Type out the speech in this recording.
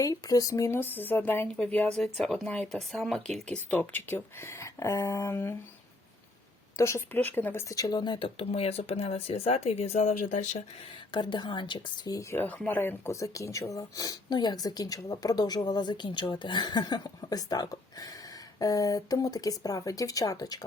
Плюс-мінус за день вив'язується одна і та сама кількість стовпчиків. То, що з плюшки не вистачило ниток, тому я зупинилась в'язати і в'язала вже далі кардиганчик свій, хмаринку закінчувала. Ну, як закінчувала, продовжувала закінчувати. Ось так от. Тому такі справи. Дівчаточка.